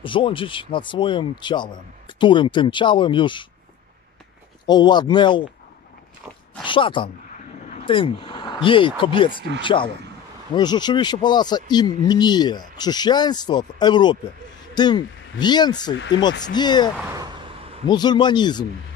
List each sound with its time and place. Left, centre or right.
0.0 s speech: centre
4.6 s speech: centre
6.6 s speech: centre
17.0 s a sound: centre
17.8 s speech: centre